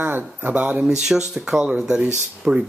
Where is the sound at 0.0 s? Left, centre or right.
Right.